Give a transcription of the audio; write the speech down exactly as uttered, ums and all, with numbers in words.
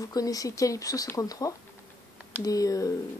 Vous connaissez Calypso cinquante-trois, des, euh,